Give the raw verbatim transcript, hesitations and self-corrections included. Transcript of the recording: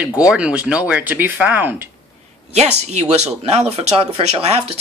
Gordon was nowhere to be found. "Yes," he whistled, "now the photographer shall have to